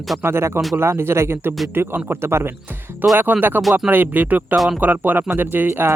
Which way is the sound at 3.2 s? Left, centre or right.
Right.